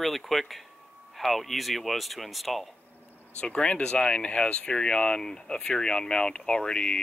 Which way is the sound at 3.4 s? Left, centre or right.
Left.